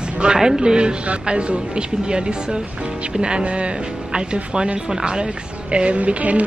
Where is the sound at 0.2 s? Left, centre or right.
Right.